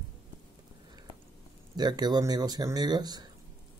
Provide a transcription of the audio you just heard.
Ya quedó, amigos y amigas.